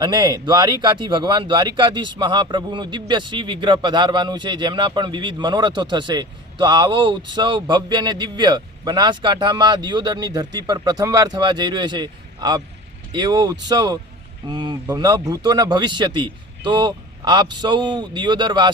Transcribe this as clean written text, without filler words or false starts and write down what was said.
અને દ્વારિકાથી ભગવાન દ્વારિકાધીશ મહાપ્રભુનું દિવ્ય શ્રી વિગ્રહ પધારવાનું છે, જેમના પણ વિવિધ મનોરથો થશે. તો આવો ઉત્સવ ભવ્ય અને દિવ્ય બનાસકાંઠામાં દિયોદરની ધરતી પર પ્રથમવાર થવા જઈ રહ્યો છે. આ એવો ઉત્સવ ન ભૂતો ન ભવિષ્યતિ. તો આપ સૌ દિયોદર.